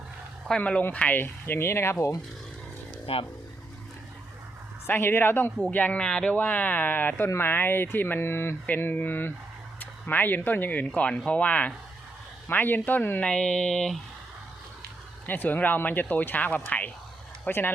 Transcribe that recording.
ค่อยมาลงไผ่อย่างนี้นะครับผม ครับ สาเหตุที่เราต้องปลูกยางนาด้วยว่าต้นไม้ที่มันเป็น ไม้ยืนต้นอย่างอื่นก่อน เพราะว่า ไม้ยืนต้นใน สวนของเรามันจะโตช้ากว่าไผ่ เพราะฉะนั้น